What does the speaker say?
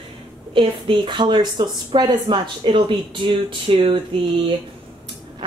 If the colors still spread as much, it'll be due to the